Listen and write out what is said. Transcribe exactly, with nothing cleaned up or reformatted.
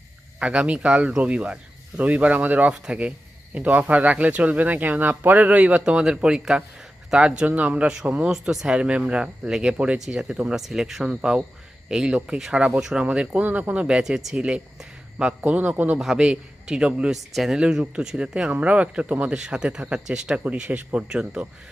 আগামীকাল রবিবার, রবিবার আমাদের অফ থাকে, কিন্তু অফ আর রাখলে চলবে না, কেননা পরের রবিবার তোমাদের পরীক্ষা। তার জন্য আমরা সমস্ত স্যার ম্যামরা লেগে পড়েছি যাতে তোমরা সিলেকশন পাও। এই লক্ষ্যেই সারা বছর আমাদের কোনো না কোনো ব্যাচে ছিলে বা কোনো না কোনোভাবে টিডব্লিউএস চ্যানেলেও যুক্ত ছিলে, তাই আমরাও একটা তোমাদের সাথে থাকার চেষ্টা করি শেষ পর্যন্ত।